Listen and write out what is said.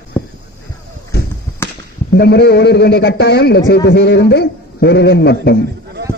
இந்த முறை ஓடி இருக்க வேண்டிய கட்டாயம். லெக் சைடு திசையிலிருந்து ஒரு ரன் மட்டும்.